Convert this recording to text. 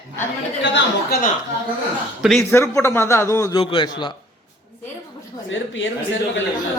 மொக்கதான் மொக்கதான். இப்போ நீ செருப்பு போட்ட மாதிரி தான் அதுவும் ஜோக்கு ஆக்சுவலாக. செருப்பு எறும்பு செருப்பு.